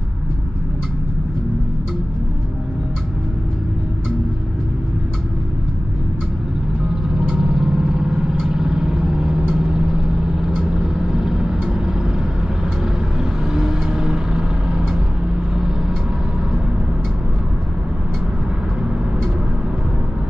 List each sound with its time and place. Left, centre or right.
7.2 s vehicle: centre
13.2 s vehicle: centre